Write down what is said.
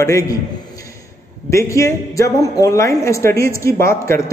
पड़ेगी। देखिए, जब हम ऑनलाइन स्टडीज़ की बात करते